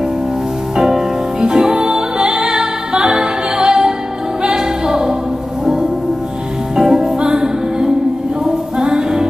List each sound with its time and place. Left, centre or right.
0.7 s music: centre
6.7 s music: centre